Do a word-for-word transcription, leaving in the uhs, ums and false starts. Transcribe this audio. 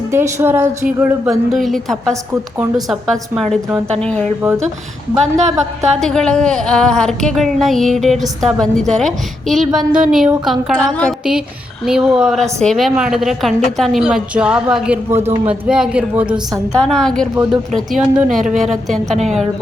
ಸಿದ್ದೇಶ್ವರಜಿಗಳು ಬಂದು ಇಲ್ಲಿ ತಪಸ್ ಕೂತ್ಕೊಂಡು ತಪಸ್ ಮಾಡಿದ್ರು ಅಂತಾನೆ ಹೇಳ್ಬೋದು. ಬಂದ ಭಕ್ತಾದಿಗಳ ಹರಕೆಗಳನ್ನ ಈಡೇರಿಸ್ತಾ ಬಂದಿದ್ದಾರೆ. ಇಲ್ಲಿ ಬಂದು ನೀವು ಕಂಕಣ ಕಟ್ಟಿ ನೀವು ಅವರ ಸೇವೆ ಮಾಡಿದ್ರೆ ಖಂಡಿತ ನಿಮ್ಮ ಜಾಬ್ ಆಗಿರ್ಬೋದು, ಮದುವೆ ಆಗಿರ್ಬೋದು, ಸಂತಾನ ಆಗಿರ್ಬೋದು, ಪ್ರತಿಯೊಂದು ನೆರವೇರುತ್ತೆ ಅಂತಲೇ ಹೇಳ್ಬೋದು.